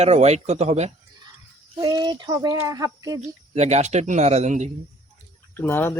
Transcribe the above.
আর wait কত হবে? Wait হবে হাফ কেজি। যা গাছটা একটু নাড়া দেন দেখি। একটু নাড়া।